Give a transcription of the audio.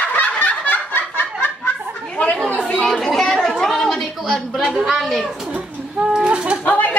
You need to get a Picture naman ikaw, Brother Alex. Oh my.